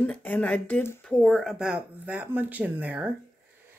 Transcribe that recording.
And I did pour about that much in there.